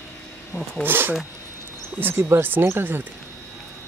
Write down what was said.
ओहो सही। इसकी बर्श नहीं कर सकते।